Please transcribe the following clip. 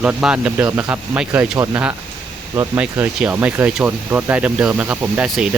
รถบ้านเดิมๆนะครับ ไม่เคยชนนะฮะ รถไม่เคยเฉี่ยวไม่เคยชน รถได้เดิมๆนะครับผมได้สี